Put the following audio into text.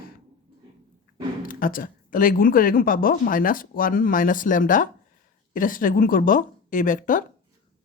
আচ্ছা, তাহলে এই গুণ করে এরকম পাবো minus one minus lambda, এটা সেটা গুণ করবো এই ভেক্টর।